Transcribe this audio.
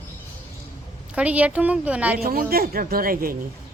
ઘડી હેઠું મૂક દો નારિયેળ. હેઠું મૂક દે તો ઢોરાઈ જાય નહીં.